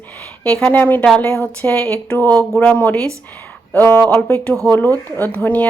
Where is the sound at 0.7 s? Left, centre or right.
Left.